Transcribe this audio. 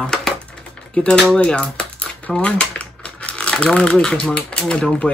Get that other leg out. Come on. I don't want to break this one. Oh, don't break.